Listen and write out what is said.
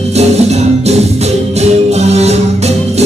Tetap istimewa.